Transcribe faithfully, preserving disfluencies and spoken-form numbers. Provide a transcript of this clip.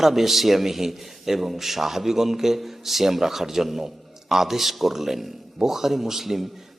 সিয়ামিহি, এবং সাহাবিগণকে সিয়াম রাখার জন্য আদেশ করলেন। বুখারী, মুসলিম।